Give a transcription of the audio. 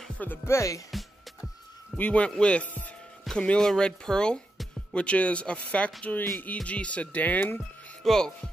For the bay, we went with Camilla Red Pearl, which is a factory EG sedan. Well,